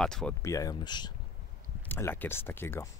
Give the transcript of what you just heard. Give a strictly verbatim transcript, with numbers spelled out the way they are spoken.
Łatwo odbijają już lakier z takiego.